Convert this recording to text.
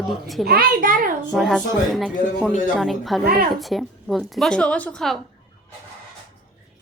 দিচ্ছিল। আমার হাজবেন্ডের নাকি পনিরটা অনেক ভালো লেগেছে বলতেছে। বসো বসো, খাও।